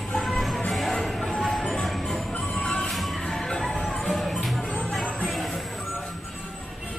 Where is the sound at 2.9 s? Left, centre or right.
Centre.